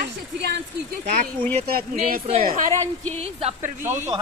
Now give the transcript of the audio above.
Naše cikánský děti Tak uhněte, ať můžeme nejsou projet. Haranti za prvý. Jsou to.